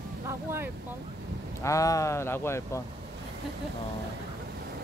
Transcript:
라고 할 뻔. 아, 라고 할 뻔.